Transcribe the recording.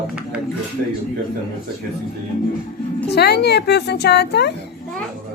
Ben köfte yiyorum. Köfte möfte kesinlikle yemiyorum. Sen ne yapıyorsun Çağatay?